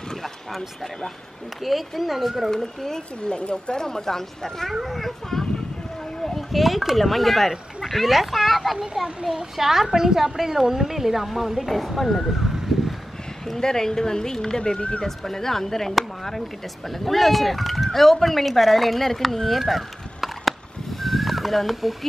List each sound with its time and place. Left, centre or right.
1.6 s speech: centre
2.5 s speech: centre
3.3 s a woman's voice: left
3.7 s speech: centre
4.8 s speech: centre
9.2 s a woman's voice: centre
13.6 s speech: centre
15.0 s speech: centre
16.9 s speech: centre
19.6 s a sound: centre